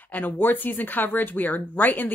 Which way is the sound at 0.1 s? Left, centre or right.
Left.